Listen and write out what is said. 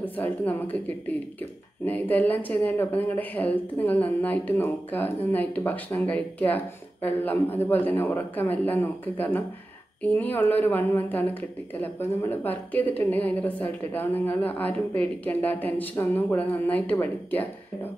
Result നമുക്ക് കിട്ടിയിരിക്കും. പിന്നെ ഇതെല്ലാം ചെയ്യുന്നതിന്റെ ഒപ്പം നിങ്ങളുടെ ഹെൽത്ത് നിങ്ങൾ നന്നായിട്ട് നോക്കുക, നന്നായിട്ട് ഭക്ഷണം കഴിക്കുക, വെള്ളം, അതുപോലെ തന്നെ ഉറക്കമെല്ലാം നോക്കുക. കാരണം ഇനിയുള്ളൊരു 1 മന്താണ് ക്രിട്ടിക്കൽ. അപ്പോൾ നമ്മൾ വർക്ക് ചെയ്തിട്ടുണ്ടെങ്കിൽ അതിന്റെ റിസൾട്ട് ഇടാം. നിങ്ങൾ ആരും പേടിക്കേണ്ട, ടെൻഷനൊന്നും കൂടെ നന്നായിട്ട് പഠിക്കുക കേട്ടോ.